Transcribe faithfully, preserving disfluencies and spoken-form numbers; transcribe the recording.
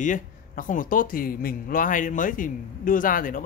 Nó không được tốt thì mình loa hay đến mấy thì đưa ra thì nó.